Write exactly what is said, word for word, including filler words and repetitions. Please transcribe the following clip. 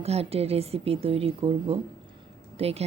ঘাটের রেসিপি তৈরি করব। তো এখানে।